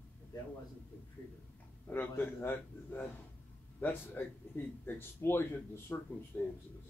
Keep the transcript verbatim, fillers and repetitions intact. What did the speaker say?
But that wasn't the trigger. I don't think that, that, that's, uh, he exploited the circumstances.